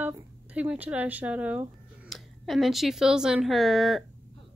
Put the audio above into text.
Pigmented eyeshadow. And then she fills in her